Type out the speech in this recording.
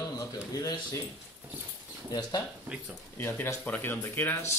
No te olvides, sí. Ya está. Listo. Y ya tiras por aquí donde quieras.